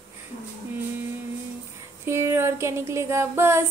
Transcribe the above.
फिर और क्या निकलेगा, बस।